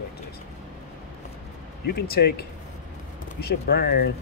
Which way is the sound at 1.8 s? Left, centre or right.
Left.